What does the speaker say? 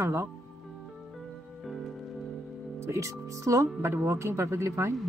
Unlock. So it's slow but working perfectly fine.